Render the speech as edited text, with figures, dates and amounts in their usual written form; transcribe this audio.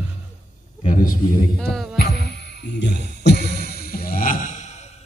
Garis miring. Oh, Mas. Enggak. Ya.